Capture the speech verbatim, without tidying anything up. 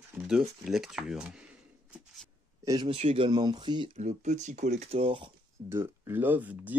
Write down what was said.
de lecture. Et je me suis également pris le petit collector de Love.